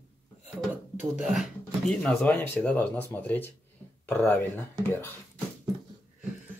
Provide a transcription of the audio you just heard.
Вот туда. И название всегда должно смотреть правильно вверх.